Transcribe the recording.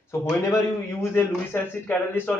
So whenever you use a Lewis acid catalyst or